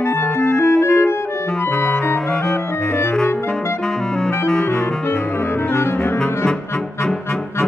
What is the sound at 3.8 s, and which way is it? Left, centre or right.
Music, centre.